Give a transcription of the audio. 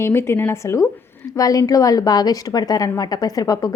ఏమీ తినను అసలు. వాళ్ళ ఇంట్లో వాళ్ళు బాగా ఇష్టపడతారనమాట పెసరపప్పు.